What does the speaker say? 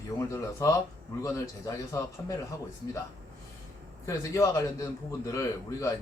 비용을 들여서 물건을 제작해서 판매를 하고 있습니다. 그래서 이와 관련된 부분들을 우리가